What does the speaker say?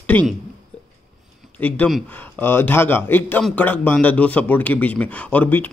String एकदम धागा एकदम कड़क बांधा दो सपोर्ट के बीच में, और बीच।